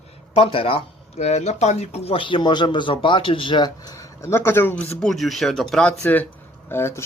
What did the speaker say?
Pantera. Na palniku właśnie możemy zobaczyć, że no kocioł wzbudził się do pracy.